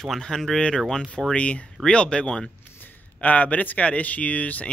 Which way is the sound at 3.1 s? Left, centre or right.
Left.